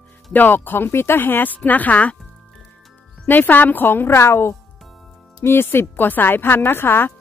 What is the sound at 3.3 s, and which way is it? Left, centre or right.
A woman's voice, left.